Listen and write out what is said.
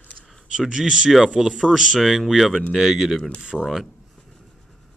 So GCF, well, the first thing, we have a negative in front.